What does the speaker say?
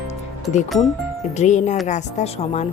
দেখুন, ড্রেন আর রাস্তা সমান।